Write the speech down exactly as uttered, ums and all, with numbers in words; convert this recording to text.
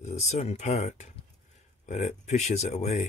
There's a certain part where it pushes it away.